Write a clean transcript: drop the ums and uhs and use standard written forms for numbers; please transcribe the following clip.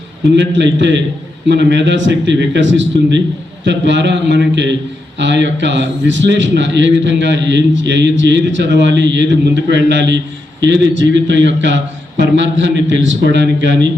ఉన్నట్లయితే మన మేధాశక్తి వికసిస్తుంది. తద్వారా మనకి ఆ యొక్క విశ్లేషణ ఏ విధంగా ఏది చదవాలి, ఏది ముందుకు వెళ్ళాలి, ఏది జీవితం యొక్క పరమార్థాన్ని తెలుసుకోవడానికి కానీ.